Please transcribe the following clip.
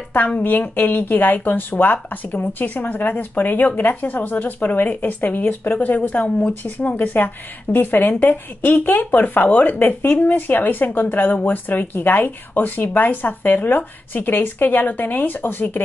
tan bien el Ikigai con su app, así que muchísimas gracias por ello. Gracias a vosotros por ver este vídeo, espero que os haya gustado muchísimo, aunque sea diferente, y que por favor decidme si habéis encontrado vuestro Ikigai o si vais a hacerlo, si creéis que ya lo tenéis o si creéis